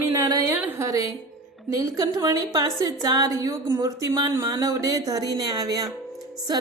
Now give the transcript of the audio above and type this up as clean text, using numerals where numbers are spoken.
સ્વામિનારાયણ હરે. નીલકંઠવર્ણી પાસે ચાર યુગ મૂર્તિમાન માનવ દેહ ધરીને આવ્યા.